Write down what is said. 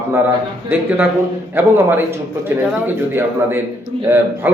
আপনারা দেখতে থাকুন এবং আমার এই ছোট্ট চ্যানেলটিকে যদি আপনাদের ভালো।